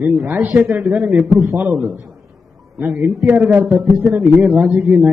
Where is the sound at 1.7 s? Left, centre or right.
Centre.